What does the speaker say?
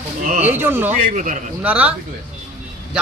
এই জন্য ওনারা।